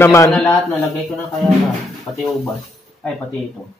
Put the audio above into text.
Naman. Na lahat, nalagay ko na kaya na. Pati ubas. Ay, pati ito.